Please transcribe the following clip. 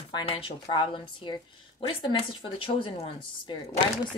Financial problems here. What is the message for the chosen ones, Spirit? Why was